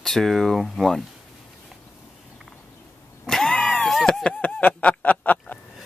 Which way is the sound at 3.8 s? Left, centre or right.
Centre.